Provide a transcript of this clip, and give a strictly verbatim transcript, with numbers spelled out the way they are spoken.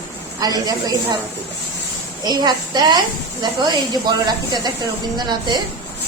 আর এই দেখো এই হাত, এই হাতটায় দেখো এই যে বড় রাখিটাতে একটা রবীন্দ্রনাথের।